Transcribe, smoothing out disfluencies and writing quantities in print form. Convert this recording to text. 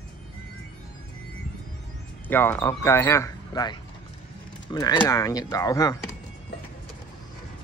Rồi ok ha. Đây. Mới nãy là nhiệt độ ha.